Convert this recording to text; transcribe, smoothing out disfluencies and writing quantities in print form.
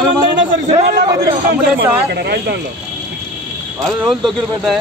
అయినా సరే సింహాల్లాగా తిరుగుతాం సార్ మనం ఇక్కడ రాజధానిలో. వాళ్ళ రోజులు దగ్గర పెట్టాయి.